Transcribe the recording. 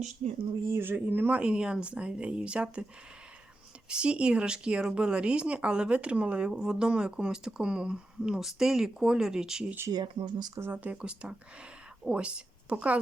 Ну, її вже і нема, і я не знаю, де її взяти. Всі іграшки я робила різні, але витримала в одному якомусь такому, ну, стилі, кольорі, чи як можна сказати, якось так. Ось, показую.